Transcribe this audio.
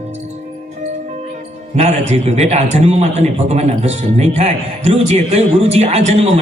નારદજી કહ્યું, બેટા, આ જન્મમાં તને ભગવાનના દર્શન નહીં થાય. ધ્રુવજીએ કહ્યું, ગુરુજી, આ જન્મમાં.